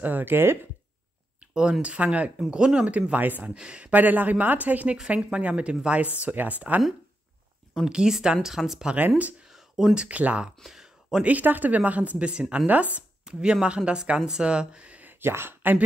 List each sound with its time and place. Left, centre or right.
0.0 s speech: right
1.5 s speech: centre
3.0 s speech: right
3.5 s speech: centre
3.9 s speech: right
7.8 s speech: centre
8.8 s speech: right
9.5 s a sound: centre
9.9 s speech: right
10.6 s a sound: centre
11.2 s speech: right
15.0 s speech: right